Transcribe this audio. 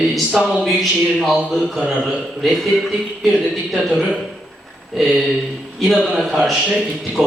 İstanbul Büyükşehir'in aldığı kararı reddettik. Bir de diktatörün inadına karşı gittik.